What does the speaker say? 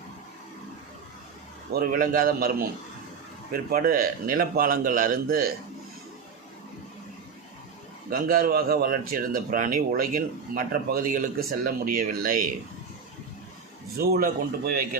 ஒரு விளங்காத மர்மம். பிற்பாடு நிலப்பாலங்கள் அறுந்து கங்காருவாக வளர்ச்சியடைந்த பிராணி உலகின் மற்ற பகுதிகளுக்கு செல்ல முடியவில்லை. ஜூவில் கொண்டு போய் வைக்க.